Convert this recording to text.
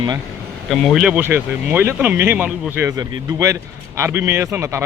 না, একটা মহিলা বসে আছে, মহিলা তো না মেয়ে মানুষ বসে আছে আর কি, দুবাইয়ের আরবি মেয়ে আছে না, তারা।